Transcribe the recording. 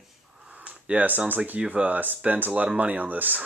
Yeah, sounds like you've spent a lot of money on this.